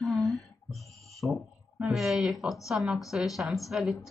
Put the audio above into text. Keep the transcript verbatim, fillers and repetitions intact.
Mm. Så. Men vi har ju fått sådana också, det känns väldigt.